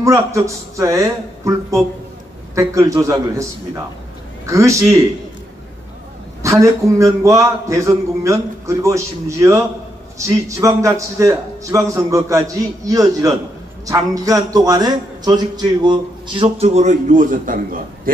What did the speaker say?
천문학적 숫자의 불법 댓글 조작을 했습니다. 그것이 탄핵 국면과 대선 국면 그리고 심지어 지방자치제 지방선거까지 이어지는 장기간 동안에 조직적이고 지속적으로 이루어졌다는 것.